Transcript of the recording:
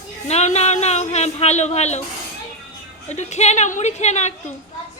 নাও নাও নাও, হ্যাঁ ভালো ভালো, একটু খেয়ে নাও, মুড়ি খেয়ে নাও একটু।